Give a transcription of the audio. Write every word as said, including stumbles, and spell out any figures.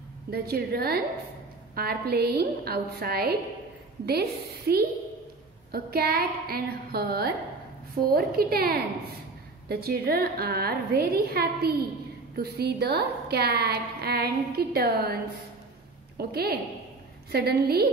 The children are playing outside. They see a cat and her four kittens. The children are very happy to see the cat and kittens. Okay. Suddenly.